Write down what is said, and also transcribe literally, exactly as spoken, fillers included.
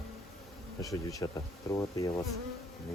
Ну що, дівчата, трогати я вас не